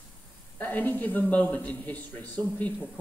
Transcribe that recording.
At any given moment in history, some people come